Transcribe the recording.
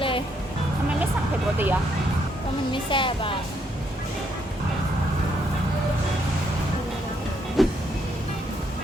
เลย ทำไมไม่สั่งเผ็ดปกติอะ ก็มันไม่แซ่บอ่ะ